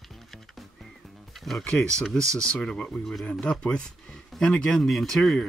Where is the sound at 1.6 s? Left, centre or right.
Centre.